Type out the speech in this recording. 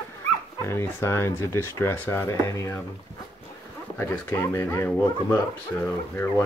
Any signs of distress out of any of them. I just came in here and woke them up, so they're